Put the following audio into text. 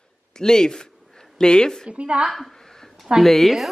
Leave. Leave. Give me that. Thank you. Leave.